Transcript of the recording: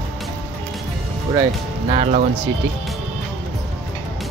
पुरै नारलगन सिटी।